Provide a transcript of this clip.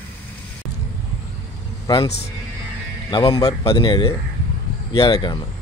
Friends, November 17 வியாழக்கிழமை.